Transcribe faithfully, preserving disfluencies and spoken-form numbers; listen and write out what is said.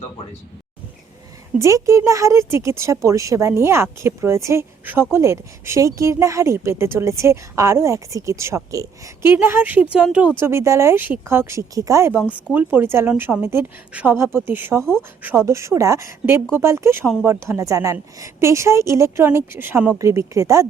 করেছি। যে কীর্ণাহারের চিকিৎসা পরিষেবা নিয়ে আক্ষেপ রয়েছে সকলের, সেই কীর্ণাহারই পেতে চলেছে আরও এক চিকিৎসককে। কীর্ণাহার শিবচন্দ্র উচ্চ বিদ্যালয়ের শিক্ষক, শিক্ষিকা এবং স্কুল পরিচালন সমিতির সভাপতি সহ সদস্যরা দেবগোপালকে সংবর্ধনা জানান। পেশায় ইলেকট্রনিক সামগ্রী বিক্রেতা।